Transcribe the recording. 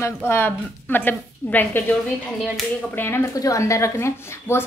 मतलब ब्लैंकेट जो भी ठंडी वंडी के कपड़े हैं ना मेरे को जो अंदर रखने हैं वो।